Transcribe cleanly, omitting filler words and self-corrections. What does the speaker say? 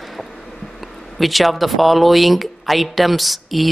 Which of the following items